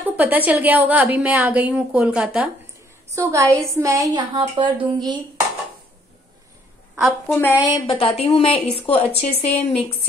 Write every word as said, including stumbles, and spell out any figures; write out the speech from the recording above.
आपको पता चल गया होगा अभी मैं आ गई हूँ कोलकाता। सो गाइस मैं यहाँ पर दूंगी आपको, मैं बताती हूँ, मैं इसको अच्छे से मिक्स।